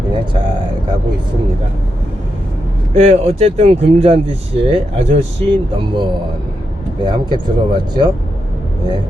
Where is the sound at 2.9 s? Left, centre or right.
Right.